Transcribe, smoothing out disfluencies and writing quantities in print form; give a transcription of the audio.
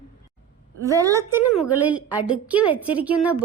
വെള്ളത്തിന് മുകളിൽ അടുക്കി വെച്ചിരിക്കുന്ന.